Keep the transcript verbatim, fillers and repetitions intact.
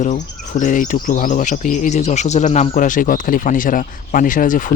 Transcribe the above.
ফুলের এই টুকরো ভালোবাসা পেয়ে এই যে যশোর জেলার নাম করা সেই গদখালি পানিসারা পানিসারা যে ফুল।